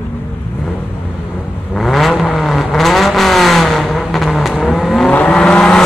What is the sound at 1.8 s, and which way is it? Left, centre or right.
Vehicle, centre.